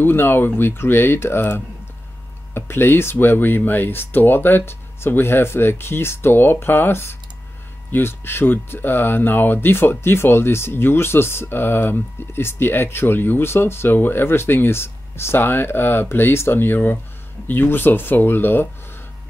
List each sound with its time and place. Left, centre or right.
0.0 s speech: left